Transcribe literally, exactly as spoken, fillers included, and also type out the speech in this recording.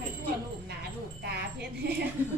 ทั่วรูปหนารูปตาเพชรแห้ง